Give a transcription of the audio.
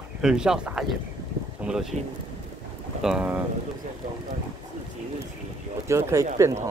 很笑傻眼，全部都去。嗯，我觉得可以变通。